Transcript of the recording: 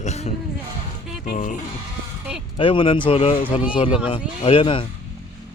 Oh. Ayaw mo nan solo, solo, solo ka. Ayan na.